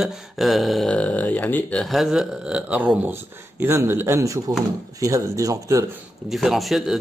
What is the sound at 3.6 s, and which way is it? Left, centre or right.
Speech, right.